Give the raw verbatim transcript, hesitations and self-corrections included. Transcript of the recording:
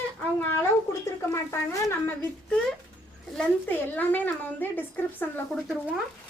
அவங்க அளவு கொடுத்துருக்க மாட்டாங்க. நம்ம வித்து லென்த்து எல்லாமே நம்ம வந்து டிஸ்கிரிப்ஷனில் கொடுத்துருவோம்.